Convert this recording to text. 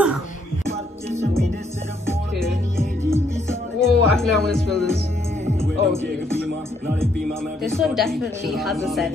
Okay. Whoa, I feel like I'm gonna spill this. Oh, okay. This one definitely has a scent.